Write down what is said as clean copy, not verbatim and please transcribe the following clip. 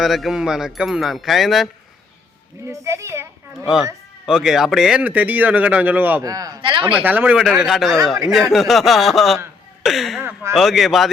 அனைவருக்கும் வணக்கம். நான் கயந்தன். ஓ ஓகே, அப்படி ஏன்னு தெரியுதோன்னு கேட்டோம், சொல்லுங்க பாப்போம். ஆமா, தலைமுடி வெட்ட காட்டுங்க இங்க. ஓகே.